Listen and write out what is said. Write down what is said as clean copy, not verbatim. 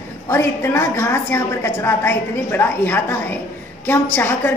और इतना घास यहाँ पर कचरा आता है, इतनी बड़ा इहाता है कि हम चाह कर।